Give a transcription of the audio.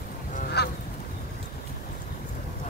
(no speech)